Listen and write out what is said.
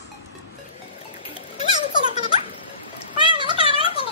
നന്നായി മിക്സ് ചെയ്ത് കൊടുക്കണം കേട്ടോ. നല്ല കളറോളൊക്കെ ഉണ്ട്.